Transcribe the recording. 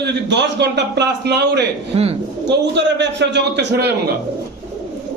যদি 10 ঘন্টা প্লাস না উড়ে, কবুতরের ব্যবসা জগতে সরে যাবো।